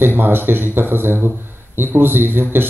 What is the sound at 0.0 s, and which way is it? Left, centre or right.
A man's voice, right.